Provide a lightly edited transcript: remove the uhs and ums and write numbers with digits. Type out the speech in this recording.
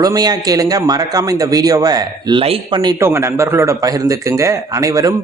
முழுமையா கேளுங்க. மறக்காம இந்த வீடியோவை லைக் பண்ணிட்டு உங்க நண்பர்களோட பகிர்ந்துக்குங்க. அனைவரும்.